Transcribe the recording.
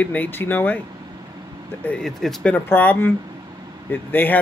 In 1808. It's been a problem. They had